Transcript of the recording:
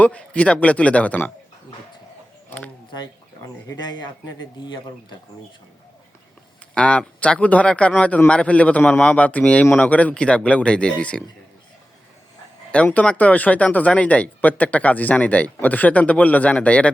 কিতাবগুলো তুলে দেওয়া হতো না। বুঝছি। যাই হেডাই আপনারে দিয়ে আবার উদ্ধার করুন ইনশাল্লাহ। আর চাকু ধরার কারণে হয়তো মারে ফেললে তোমার মা বা তুমি এই মনে করে কিতাবগুলো উঠাই দিয়ে দিয়েছেন। এবং তোমাকে তো শয়তান তো জানাই দেয়, প্রত্যেকটা কাজই জানিয়ে দেয়। ও তো শয়তান তো বললো জানে দেয়, এটা।